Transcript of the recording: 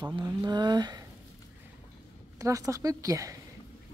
Fan in drachtich búkje.